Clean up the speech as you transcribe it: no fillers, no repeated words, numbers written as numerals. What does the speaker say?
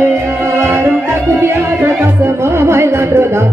Aruncă cu piatră ca să mă mai latră.